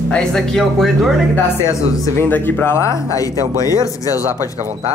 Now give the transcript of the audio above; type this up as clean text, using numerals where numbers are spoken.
Aí esse daqui é o corredor, né, que dá acesso, você vem daqui pra lá, aí tem o banheiro, se quiser usar pode ficar à vontade.